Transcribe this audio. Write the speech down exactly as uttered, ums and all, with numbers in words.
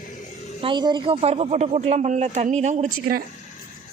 நான் இது வரைக்கும் பருப்பு போட்டு கூட்டெலாம் பண்ணல, தண்ணி தான் குடிச்சிக்கிறேன்.